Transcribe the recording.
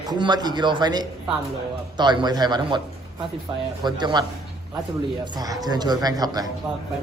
คุมมากี่กิโลไฟต์นี้ 3 โลครับ ต่อยมวยไทยมาทั้งหมด 50 ไฟต์ครับ คนจังหวัด ราชบุรีครับ ฝากเชิญชวนแฟนคลับหน่อย ฝากแฟน